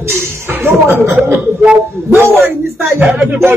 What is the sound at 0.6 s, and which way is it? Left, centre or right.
Speech, right.